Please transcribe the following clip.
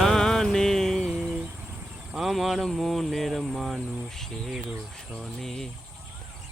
জানে আমার মনের মানুষের সনে।